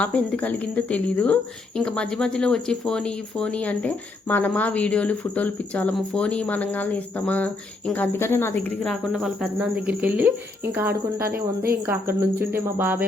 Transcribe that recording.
పాప ఎందుకు కలిగిందో తెలీదు. ఇంకా మధ్య మధ్యలో వచ్చి ఫోన్ ఫోన్ అంటే మనమా వీడియోలు ఫోటోలు పిచ్చాలము, ఫోన్ మనంగానే ఇస్తామా. ఇంకా అందుకనే నా దగ్గరికి రాకుండా వాళ్ళ పెద్దనాన్న దగ్గరికి వెళ్ళి ఇంకా ఆడుకుంటానే ఉంది. ఇంకా అక్కడ నుంచుంటే మా బాబాయ్.